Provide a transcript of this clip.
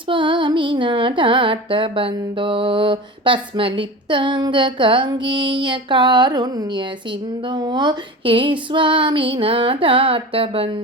स्वामिनाथार्थबन्धो भस्मलिप्ताङ्गकाङ्गीय कारुण्य सिन्धो हे स्वामिनाथार्थबन्धो.